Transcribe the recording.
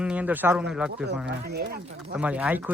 ની અંદર સારું નહીં લાગતું, પણ તમારી આંખો.